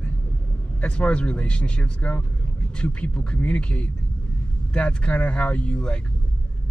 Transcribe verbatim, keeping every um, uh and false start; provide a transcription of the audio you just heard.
As far as relationships go, when two people communicate, that's kind of how you like.